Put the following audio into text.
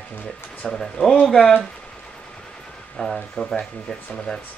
And get some of that. Oh god! Go back and get some of that.